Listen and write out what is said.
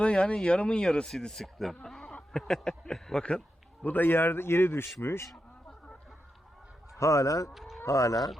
Yani yarımın yarısıydı sıktım. Bakın bu da yere düşmüş. Hala.